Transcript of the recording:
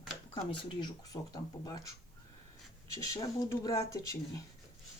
Поки мись уріжу кусок, там побачу, чи ще буду брати, чи ні.